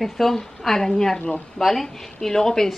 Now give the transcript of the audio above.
Empezó a arañarlo, ¿vale? Y luego pensé,